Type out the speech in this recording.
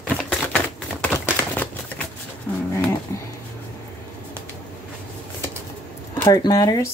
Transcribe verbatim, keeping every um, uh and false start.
All right. Heart matters.